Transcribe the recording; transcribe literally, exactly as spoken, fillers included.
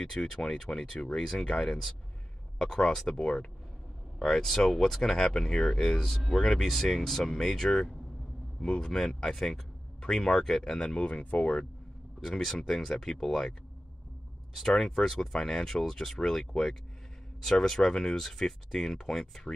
Q two twenty twenty-two, raising guidance across the board. All right, so what's gonna happen here is we're gonna be seeing some major movement, I think, pre-market and then moving forward. There's gonna be some things that people like. Starting first with financials, just really quick. Service revenues, fifteen point three.